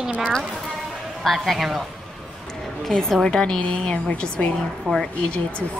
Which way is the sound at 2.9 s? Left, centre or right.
Centre.